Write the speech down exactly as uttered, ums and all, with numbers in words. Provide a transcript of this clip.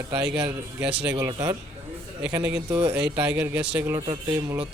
Tiger gas regulator. এখানে কিন্তু এই টাইগার গ্যাস রেগুলেটরটি মূলত।